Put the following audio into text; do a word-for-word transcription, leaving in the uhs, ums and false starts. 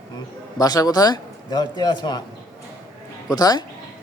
বাসা কোথায়? ধরতে আসা। কোথায়?